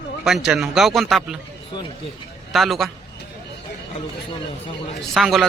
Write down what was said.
95. गाव कोणतं आपलं? तालुका? सांगोला.